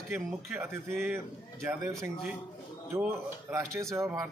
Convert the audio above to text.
के मुख्य अतिथि जयदेव सिंह जी, जो राष्ट्रीय सेवा भारती।